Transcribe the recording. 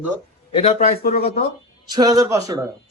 এটার প্রাইস পড়বে কত? 6500 টাকা।